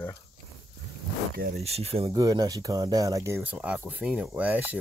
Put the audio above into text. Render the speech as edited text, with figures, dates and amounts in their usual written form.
Look at her. She feeling good now. She calmed down. I gave her some Aquafina. Well, that shit.